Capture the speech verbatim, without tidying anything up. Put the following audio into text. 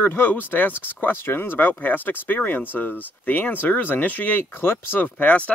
Host asks questions about past experiences. The answers initiate clips of past